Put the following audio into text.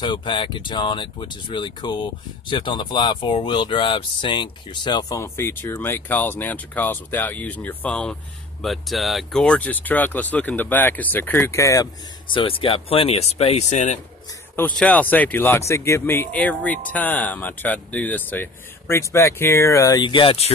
Tow package on it, which is really cool. Shift on the fly, four-wheel drive, sync, your cell phone feature, make calls and answer calls without using your phone. But gorgeous truck. Let's look in the back. It's a crew cab, so it's got plenty of space in it. Those child safety locks, they get me every time I try to do this to you. Reach back here, you got your